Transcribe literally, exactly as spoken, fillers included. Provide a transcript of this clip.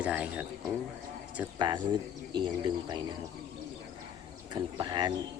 ได้ครับ โอ้จะปลาฮืดเอียงดึงไปนะครับ คันปลา